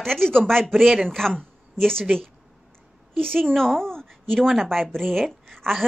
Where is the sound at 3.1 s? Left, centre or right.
Centre.